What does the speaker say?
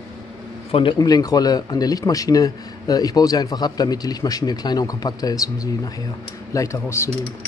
Von der Umlenkrolle an der Lichtmaschine. Ich baue sie einfach ab, damit die Lichtmaschine kleiner und kompakter ist, um sie nachher leichter rauszunehmen.